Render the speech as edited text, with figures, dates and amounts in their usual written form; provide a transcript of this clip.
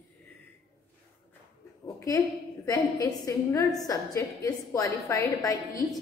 Okay, when a singular subject is qualified by each